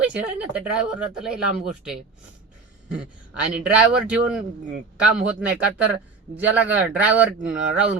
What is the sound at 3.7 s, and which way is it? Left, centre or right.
Speech, centre.